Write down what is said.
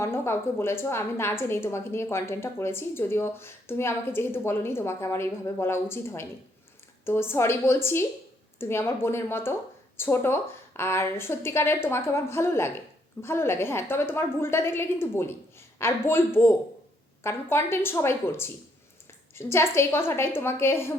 অন্য কাউকে বলেছো, আমি না জেনেই তোমাকে নিয়ে কন্টেন্টটা করেছি, যদিও তুমি আমাকে যেহেতু বলোনি তোমাকে আমার এইভাবে বলা উচিত হয়নি। তো সরি বলছি, তুমি আমার বোনের মতো ছোট, আর সত্যিকারের তোমাকে আমার ভালো লাগে, ভালো লাগে, হ্যাঁ। তবে তোমার ভুলটা দেখলে কিন্তু বলি আর বলবো, কারণ কন্টেন্ট সবাই করছি। জাস্ট এই কথাটাই তোমাকে।